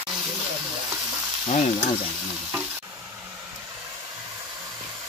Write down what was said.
होइन, आउँछ आउँछ।